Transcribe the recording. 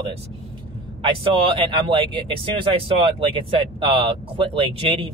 This. I saw, and I'm like, as soon as I saw it, like it said, like JD.